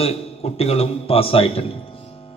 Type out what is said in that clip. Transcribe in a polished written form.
കുട്ടികളും പാസ്സായിട്ടുണ്ട്.